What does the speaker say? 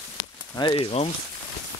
Aí, vamos.